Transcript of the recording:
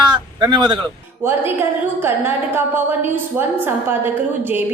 ಧನ್ಯವಾದಗಳು. ವರದಿಗಾರರು, Karnataka power news 1, ಸಂಪಾದಕರು JB.